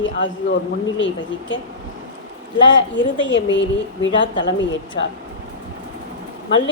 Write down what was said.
ஆகியோர் முன்னிலை வகிக்க, ல. இருதயமேரி விழா தலைமையேற்றார்.